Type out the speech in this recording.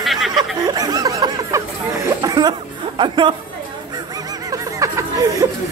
Ano? Ano?